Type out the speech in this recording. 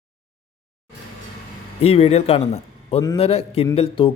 ഈ വീഡിയോയിൽ കാണുന്ന 1.5 കിൻഡൽ.